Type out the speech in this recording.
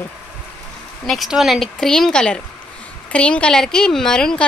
Next one అండి, cream colour. Cream కలర్కి maroon.